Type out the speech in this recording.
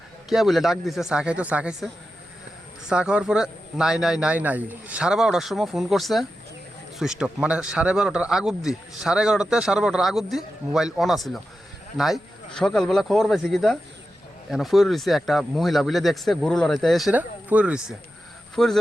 কে বলে ডাক দিছে, চা খাইতো, চা খাইছে। চা খাওয়ার পরে নাই, নাই, নাই, নাই। 12:30টার সময় ফোন করছে, সুইচ অফ। মানে 12:30টার আগ অব্দি, 11:30টাতে 12:30টার আগ অব্দি মোবাইল অন আছিল, নাই। সকালবেলা খবর পাইছি কিতা, এন পড়ে রইছে একটা মহিলা বলে দেখছে, গরু লড়াইতে এসে পড়ে রইছে, পড়ে।